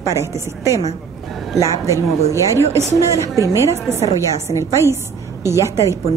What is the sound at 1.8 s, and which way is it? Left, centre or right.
Speech, right.